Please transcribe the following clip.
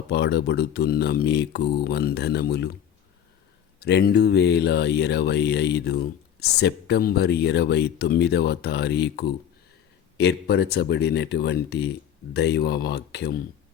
కాపాడబడుతున్న మీకు వందనములు. 2025 సెప్టెంబర్ 29వ తారీఖు ఏర్పరచబడినటువంటి దైవవాక్యం.